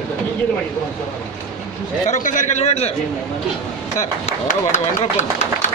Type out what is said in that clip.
Sir ఒక్కసారి ఇక్కడ చూడండి sir. Sir wonderful.